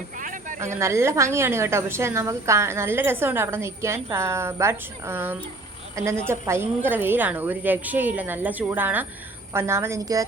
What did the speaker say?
അങ്ങ് നല്ല ഭംഗിയാണ് കേട്ടോ. പക്ഷേ നമുക്ക് നല്ല രസമുണ്ട് അവിടെ നിൽക്കാൻ. ബട്ട് എന്താണെന്ന് വെച്ചാൽ ഭയങ്കര വെയിലാണ്, ഒരു രക്ഷയില്ല, നല്ല ചൂടാണ്. ഒന്നാമത് എനിക്ക്.